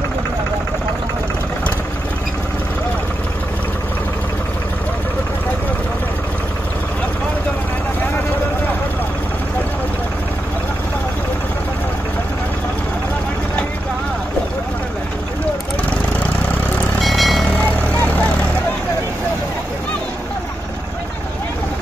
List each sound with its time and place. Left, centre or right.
17.0 s vehicle: centre
17.5 s vehicle: left